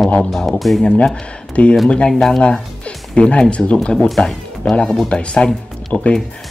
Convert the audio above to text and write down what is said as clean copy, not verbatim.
Màu hồng vào, ok anh em nhé. Thì Minh Anh đang tiến hành sử dụng cái bột tẩy, đó là cái bột tẩy xanh, ok.